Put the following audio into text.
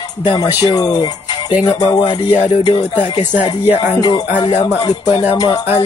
Dah masyuk. Tengok bawah dia duduk, tak kisah dia angguk. Alamak, lupa nama.